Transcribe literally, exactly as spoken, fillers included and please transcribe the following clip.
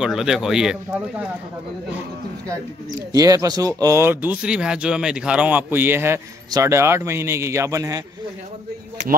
कर लो। देखो ये ये है पशु। और दूसरी भैंस जो है मैं दिखा रहा हूँ आपको, ये है साढ़े आठ महीने की गाभन है।